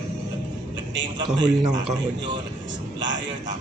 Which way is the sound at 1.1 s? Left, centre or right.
Centre.